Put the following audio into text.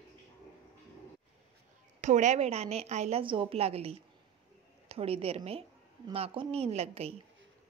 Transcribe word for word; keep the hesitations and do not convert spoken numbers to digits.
थोड्या वेळाने आईला झोप लागली. थोड़ी देर में माँ को नींद लग गई.